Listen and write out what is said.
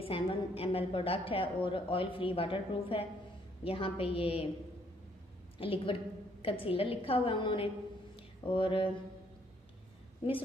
7 ml product है और oil free water proof है। यहाँ पे ये लिक्विड कंसीलर लिखा हुआ है उन्होंने और मिस।